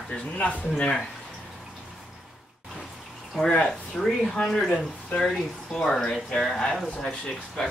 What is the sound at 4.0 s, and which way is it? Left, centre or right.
Speech, centre.